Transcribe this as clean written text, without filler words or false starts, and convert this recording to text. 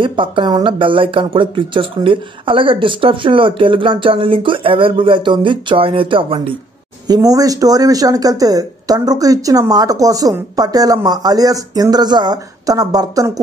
పక్కనే ఉన్న bell icon కూడా క్లిక్ చేసుకోండి. అలాగే డిస్క్రిప్షన్లో Telegram channel link అవైలబుల్గా అయితే ఉంది, జాయిన్ అయితే అవ్వండి. ఈ మూవీ స్టోరీ విషయానికి వెళ్తే తండ్రికి ఇచ్చిన మాట కోసం పటేలమ్మ అలియాస్ ఇంద్రజ తన భర్తను